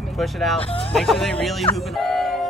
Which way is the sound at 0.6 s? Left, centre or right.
Centre.